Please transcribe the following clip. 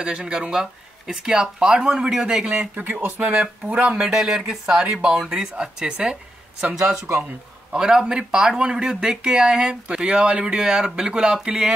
Suggestion करूंगा इसकी आप पार्ट 1 वीडियो देख लें, क्योंकि उसमें मैं पूरा मिडल ईयर की सारी बाउंड्रीज अच्छे से समझा चुका हूं। अगर आप मेरी पार्ट 1 वीडियो देख के आए हैं तो यह वाली वीडियो यार बिल्कुल आपके लिए है।